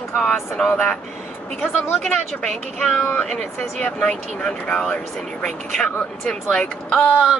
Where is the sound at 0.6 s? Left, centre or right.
Left.